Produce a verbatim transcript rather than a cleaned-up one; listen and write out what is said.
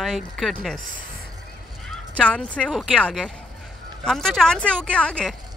My goodness, चांद से होके आ गए हम तो, चांद से होके आ गए।